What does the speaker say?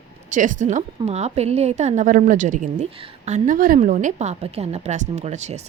చేస్తున్నాం. మా పెళ్ళి అయితే అన్నవరంలో జరిగింది. అన్నవరంలోనే పాపకి అన్నప్రాసనం కూడా చేసాం.